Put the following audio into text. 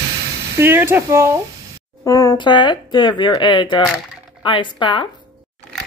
Beautiful. Okay, give your egg a ice bath.